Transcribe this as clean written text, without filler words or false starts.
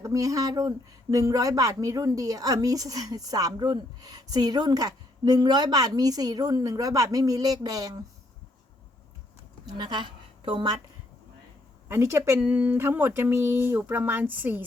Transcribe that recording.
ก็มี5รุ่น100บาทมีรุ่นเดียวมี3รุ่น4รุ่นค่ะ100บาทมี4รุ่น100บาทไม่มีเลขแดง นะคะ โทมัส อันนี้จะเป็นทั้งหมดจะมีอยู่ประมาณ